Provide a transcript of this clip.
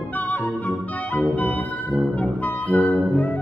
(no speech)